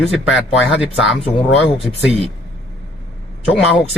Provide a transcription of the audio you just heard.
ยุ 18 ปล่อย 53 สูง 164 ชกมา